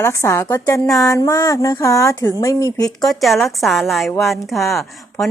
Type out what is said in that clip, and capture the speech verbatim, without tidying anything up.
รักษาก็จะนานมากนะคะ ถึงไม่มีพิษก็จะรักษาหลายวันค่ะเพราะ